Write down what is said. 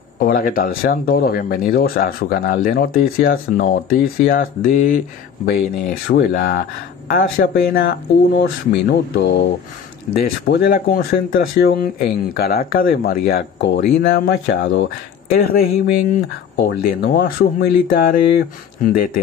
Hola, ¿qué tal? Sean todos bienvenidos a su canal de noticias, Noticias de Venezuela. Hace apenas unos minutos, después de la concentración en Caracas de María Corina Machado, el régimen ordenó a sus militares detener.